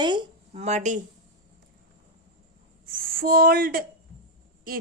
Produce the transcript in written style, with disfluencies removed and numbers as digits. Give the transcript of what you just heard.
மடி. Fold.